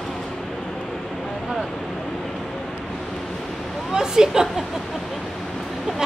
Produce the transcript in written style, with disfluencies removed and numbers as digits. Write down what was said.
面白い。